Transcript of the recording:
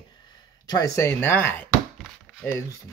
Try saying that. It's